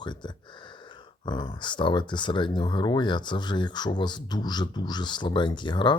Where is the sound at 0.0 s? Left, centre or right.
Centre.